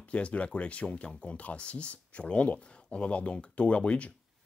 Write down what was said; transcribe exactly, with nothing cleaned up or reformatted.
Pièce de la collection qui est en contrat six sur Londres. On va voir donc Tower Bridge.